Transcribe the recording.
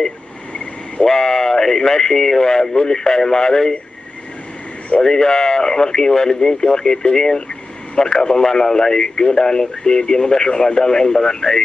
Waa meeshii waa boolisaa imaaday. Adiga markii waalidiintii markay tegeen, markaas unbaana lahay gabadhaan CID ma gasho, maadaama in badan ay.